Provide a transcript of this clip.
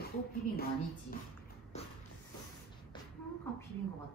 또 비빈 거 아니지? 뭔가 비빈 거 같아.